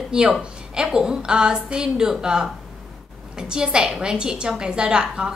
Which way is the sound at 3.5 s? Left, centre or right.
Centre.